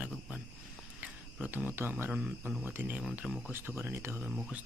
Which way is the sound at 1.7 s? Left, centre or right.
Right.